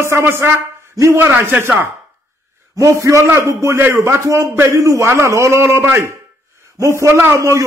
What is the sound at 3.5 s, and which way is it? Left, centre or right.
A man's voice, right.